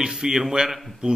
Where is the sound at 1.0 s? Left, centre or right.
Right.